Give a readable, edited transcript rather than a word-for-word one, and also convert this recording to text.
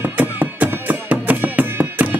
(no speech)